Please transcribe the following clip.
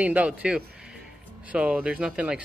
Cleaned out too. So there's nothing like